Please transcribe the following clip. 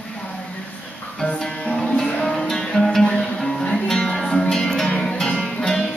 (no speech)